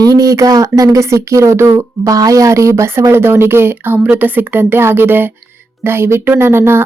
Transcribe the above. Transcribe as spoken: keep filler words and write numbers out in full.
ನೀನೀಗ ನನಗೆ ಸಿಕ್ಕಿರೋದು ಬಾಯಾರಿ ಬಸವಳದವನಿಗೆ ಅಮೃತ ಸಿಕ್ತಂತೆ ಆಗಿದೆ. ದಯವಿಟ್ಟು ನನ್ನನ್ನು.